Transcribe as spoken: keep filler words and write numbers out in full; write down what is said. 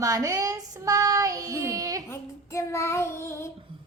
엄마는 smile. Smile.